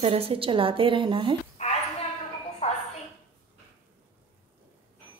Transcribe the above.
तरह से चलाते रहना है। आज मैं आप लोगों को फास्टिंग।